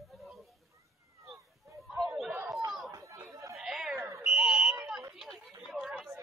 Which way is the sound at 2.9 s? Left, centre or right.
Right.